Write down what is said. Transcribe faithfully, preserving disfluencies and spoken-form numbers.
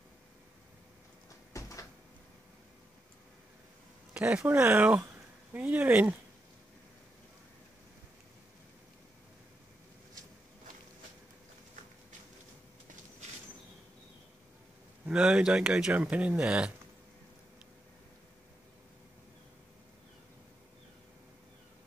Careful now. What are you doing? No, don't go jumping in there.